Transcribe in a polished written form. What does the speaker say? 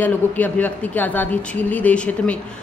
लोगों की अभिव्यक्ति की आज़ादी छीन ली। देश हित में।